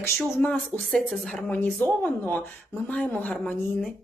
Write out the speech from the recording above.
Якщо в нас усе це згармонізовано, ми маємо гармонійне.